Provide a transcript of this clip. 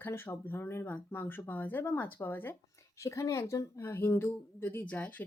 সব ধরনের মাংস পাওয়া যায় বা মাছ পাওয়া যায়। সেখানে একজন হিন্দু যদি যায়।